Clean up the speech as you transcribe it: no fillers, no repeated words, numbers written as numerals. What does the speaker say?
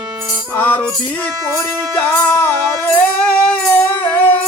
আরতি করি যারে।